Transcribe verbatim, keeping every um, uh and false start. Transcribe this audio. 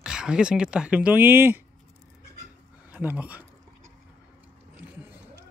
강하게 생겼다. 금동이 하나 먹어.